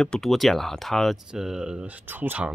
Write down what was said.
不多见了哈，他出场。